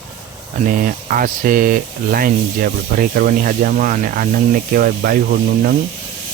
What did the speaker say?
અને આ છે લાઈન જે આપણે ભરાઈ કરવાની હાજામાં. અને આ નંગને કહેવાય 22 હોળનું નંગ.